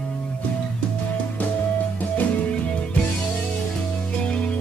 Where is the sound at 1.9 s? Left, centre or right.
Left.